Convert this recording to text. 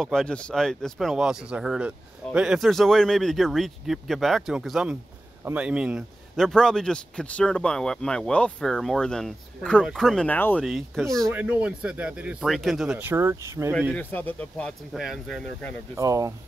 But it's been a while since I heard it. But if there's a way maybe to get back to them, because I mean, they're probably just concerned about my welfare more than criminality. Because no, and no one said that. They just break into the church, maybe. Right, they just saw the pots and pans there, and they're kind of just. Oh.